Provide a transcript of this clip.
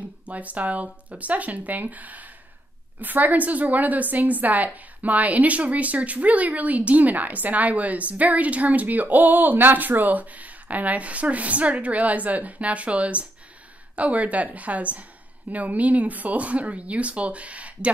Lifestyle obsession thing, fragrances were one of those things that my initial research really, really demonized, and I was very determined to be all natural. And I sort of started to realize that natural is a word that has no meaningful or useful definition.